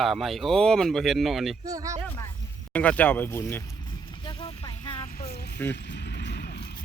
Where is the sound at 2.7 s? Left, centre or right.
Centre; by 6.8 s left.